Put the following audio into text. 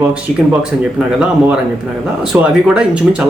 Chicken pox అని చెప్పినా కదా, అమ్మవారు అని చెప్పినా కదా, సో అవి కూడా ఇంచుమించు.